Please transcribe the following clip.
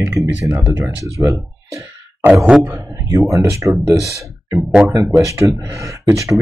It can be seen in other joints as well. I hope you understood this important question, which, to be